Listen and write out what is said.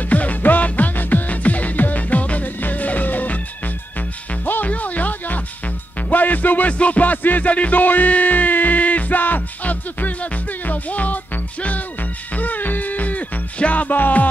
Come. Where is the whistle posse? Is any noise? After three, let's bring it up. 1, 2, 3. Come on.